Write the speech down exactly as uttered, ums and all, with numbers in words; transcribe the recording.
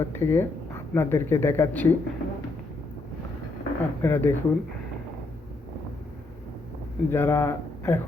থেকে আপনাদেরকে দেখাচ্ছি, আপনারা দেখুন। যারা এখন।